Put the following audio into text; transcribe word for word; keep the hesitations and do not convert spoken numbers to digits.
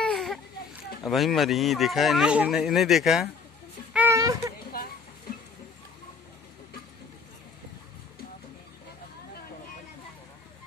अब वही मरी देखा, नहीं नहीं, नहीं देखा।